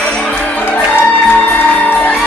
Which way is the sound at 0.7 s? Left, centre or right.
Left.